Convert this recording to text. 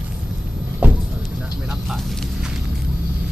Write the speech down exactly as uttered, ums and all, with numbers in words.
อะไรนะไม่รับสาย